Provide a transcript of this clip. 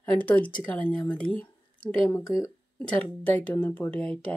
അതിന് തൊലിച്ച് കളഞ്ഞാൽ മതി. എന്നിട്ട് നമുക്ക് ചെറുതായിട്ടൊന്ന് പൊടിയായിട്ട്.